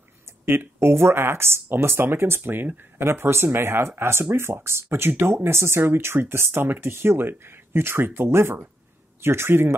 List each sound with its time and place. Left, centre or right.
0.5 s speech: right